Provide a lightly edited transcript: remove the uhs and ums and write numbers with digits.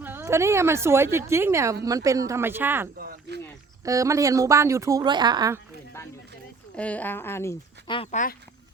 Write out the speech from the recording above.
ก็นี่ไงมันสวยจริงๆเนี่ย มันเป็นธรรมชาติ นี่ไง เออ มันเห็นหมู่บ้าน YouTube ด้วยอ่ะอ่ะ เห็นบ้านยูทูบ เอออ่ะอ่ะนี่อ่ะไป